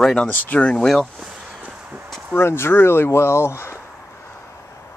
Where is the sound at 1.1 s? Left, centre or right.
Centre.